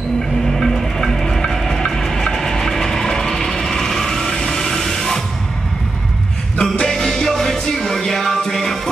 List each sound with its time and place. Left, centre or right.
0.5 s music: centre
1.9 s a sound: centre
6.5 s music: left